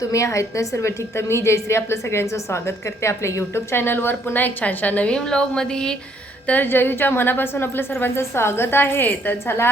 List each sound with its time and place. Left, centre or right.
0.0 s a woman's voice: left; by 6.0 s centre
6.5 s a woman's voice: left